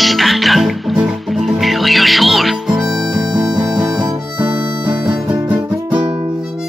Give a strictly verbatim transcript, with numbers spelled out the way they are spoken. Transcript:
Stanton? Are you sure?